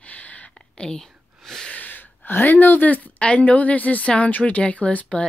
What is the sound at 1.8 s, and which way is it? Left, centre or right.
Speech, left.